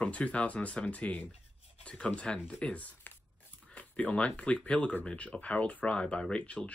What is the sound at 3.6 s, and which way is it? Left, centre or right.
Speech, left.